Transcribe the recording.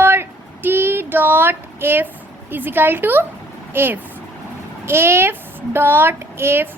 T dot F is equal to F, F dot F.